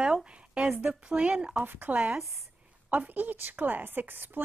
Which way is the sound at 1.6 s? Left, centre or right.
Right.